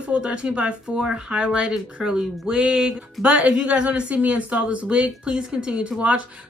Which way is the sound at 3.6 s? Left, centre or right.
Right.